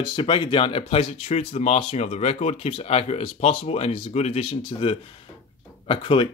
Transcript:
Just to break it down, it plays it true to the mastering of the record, keeps it accurate as possible, and is a good addition to the Arylic